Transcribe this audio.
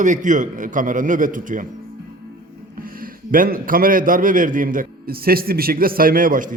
Bekliyor kamera, nöbet tutuyor. Ben kameraya darbe verdiğimde sesli bir şekilde saymaya başlayacak.